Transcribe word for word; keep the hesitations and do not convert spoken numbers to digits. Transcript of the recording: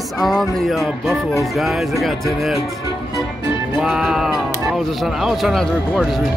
On the uh, buffaloes, guys. I got ten heads. Wow. I was just trying. I was trying not to record. Just.